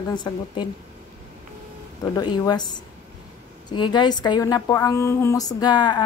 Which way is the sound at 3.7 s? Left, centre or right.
Centre.